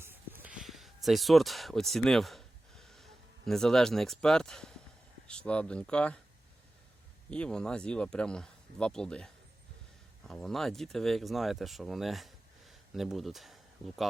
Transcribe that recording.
Цей сорт оцінив незалежний експерт, йшла донька, і вона з'їла прямо два плоди. А вона, діти, ви як знаєте, що вони не будуть лукавити.